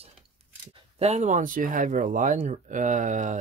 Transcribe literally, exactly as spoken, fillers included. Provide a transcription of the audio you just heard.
Then once you have your line uh,